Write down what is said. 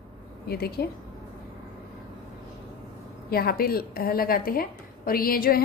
ये देखिए यहाँ पे लगाते हैं। और ये जो है।